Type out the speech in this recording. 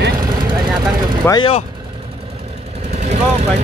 Nyatang yo. Bayo. Engko.